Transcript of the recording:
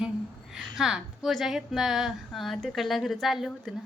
हां, पूजा आहेत ना, तिकडल्या घरी चालले होते ना.